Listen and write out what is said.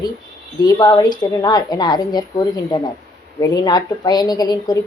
தீபாவளி திருநாள் என அறிஞர் கூறுகின்றனர். வெளிநாட்டு பயணிகளின்.